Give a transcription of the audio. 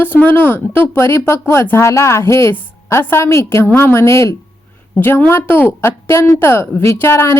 म्हणून तू परिपक्व झाला आहेस असा मी केव्हा म्हणेल? जेव्हा तू अत्यंत विचाराने.